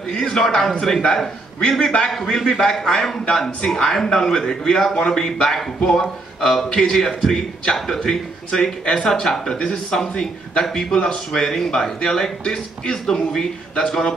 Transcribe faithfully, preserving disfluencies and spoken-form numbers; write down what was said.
He's not answering that. We'll be back. We'll be back. I am done. See, I am done with it. We are going to be back for uh, K G F three, chapter three. So, एक ऐसा chapter. This is something that people are swearing by. They are like, this is the movie that's going to